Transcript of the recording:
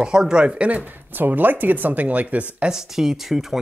Hard drive in it. So I would like to get something like this ST220.